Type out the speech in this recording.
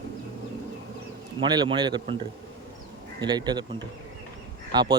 முனையில் கட் பண்ணுற, லைட்டாக கட் பண்ணுற. அப்போ.